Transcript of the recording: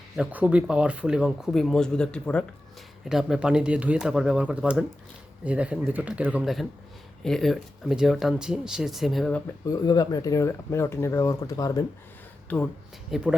এটা খুবই পাওয়ারফুল এবং খুবই মজবুত একটি প্রোডাক্ট। এটা আপনি পানি দিয়ে ধুয়ে তারপর ব্যবহার করতে পারবেন। এই যে দেখেন ভিতরটা কীরকম দেখেন, আমি যেভাবে টানছি সে সেমভাবে ওইভাবে আপনারাও টেনে ব্যবহার করতে পারবেন। তো এই প্রোডাক্ট।